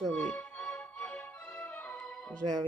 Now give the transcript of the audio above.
Želi.